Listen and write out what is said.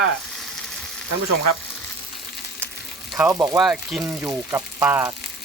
ท่านผู้ชมครับ เขาบอกว่ากินอยู่กับปาก